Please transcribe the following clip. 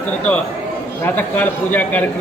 ప్రాతకాల పూజా కార్యక్రమం.